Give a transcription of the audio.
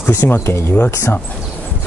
福島県いわき産。